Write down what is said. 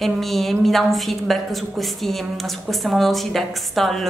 E mi dà un feedback su queste monodosi Dextal.